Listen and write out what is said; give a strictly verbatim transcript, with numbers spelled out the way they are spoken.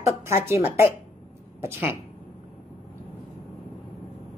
ទុកថាជាមតិប្រឆាំង។